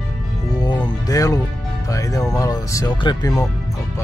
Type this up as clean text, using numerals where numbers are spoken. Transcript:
U ovom delu, pa idemo malo da se okrepimo. Opa.